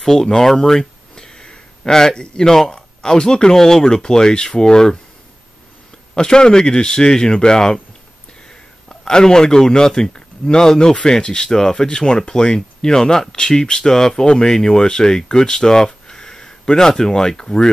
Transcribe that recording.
Fulton Armory. You know, I was looking all over the place for, I was trying to make a decision about, I don't want to go nothing, no fancy stuff. I just want a plain, you know, not cheap stuff, all made in USA, good stuff, but nothing like